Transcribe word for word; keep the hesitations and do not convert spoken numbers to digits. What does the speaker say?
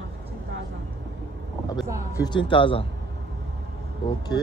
fifteen thousand. fifteen thousand. Okay.